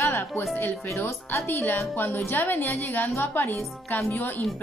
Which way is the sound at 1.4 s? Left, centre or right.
Left.